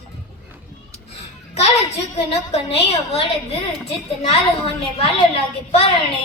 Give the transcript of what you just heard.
કળ જુગનો કનૈયો વડે દિલ જીતનાર હોને વાલો લાગે પરણે.